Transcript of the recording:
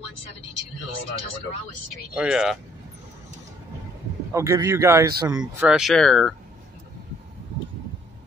172 East Tuscarawas Street. Oh yeah. I'll give you guys some fresh air.